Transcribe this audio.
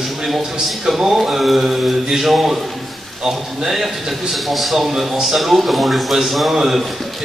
Je voulais montrer aussi comment des gens ordinaires tout à coup se transforment en salauds, comment le voisin